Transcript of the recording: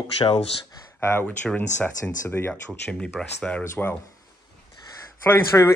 Bookshelves, which are inset into the actual chimney breast there as well. Flowing through